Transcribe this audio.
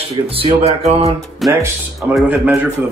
To get the seal back on. Next, I'm gonna go ahead and measure for the